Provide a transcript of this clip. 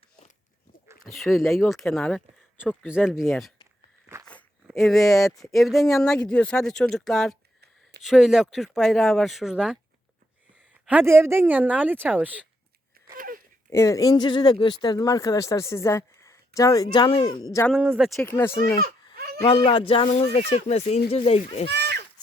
Şöyle yol kenarı çok güzel bir yer. Evet, evden yanına gidiyoruz. Hadi çocuklar. Şöyle Türk bayrağı var şurada. Hadi evden yanına Ali Çavuş. Evet, inciri de gösterdim arkadaşlar size. Canınız da çekmesin. Vallahi canınız da çekmesin. İncir de.